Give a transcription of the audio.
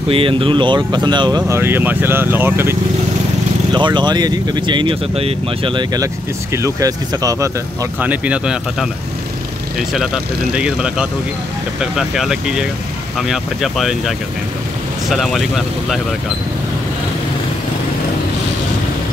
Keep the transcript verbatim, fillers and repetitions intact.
को ये अंदरून लाहौर पसंद आया होगा और ये माशाल्लाह लाहौर का भी लाहौर लाहौर ही है जी, कभी चेंज नहीं हो सकता। ये माशाल्लाह एक अलग इसकी लुक है, इसकी सकाफ़त है और खाने पीना तो यहाँ ख़त्म है। इंशाअल्लाह ताला फिर ज़िंदगी से मुलाकात होगी, जब तक अपना ख्याल रखिएगा। हम यहाँ फज्जा पाए एंजॉय करते हैं। अस्सलाम वालेकुम रहमतुल्लाहि व बरकातुहू।